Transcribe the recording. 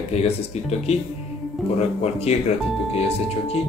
Que hayas escrito aquí, por cualquier gratitud que hayas hecho aquí.